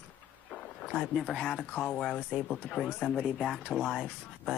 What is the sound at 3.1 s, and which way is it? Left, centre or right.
Speech, centre.